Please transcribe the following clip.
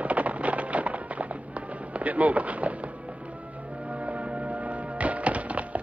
Get moving.